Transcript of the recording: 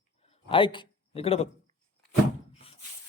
ऐक, इकडे बघ.